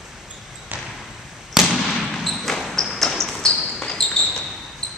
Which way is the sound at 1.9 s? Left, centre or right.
Centre.